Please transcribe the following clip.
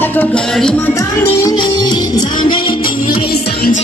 घडीमा।